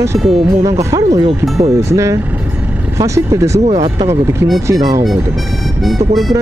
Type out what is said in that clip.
しこうもうなんか春の陽気っぽいですね。走っててすごいあったかくて気持ちいいなぁ思ってます。ほんとこれくらい。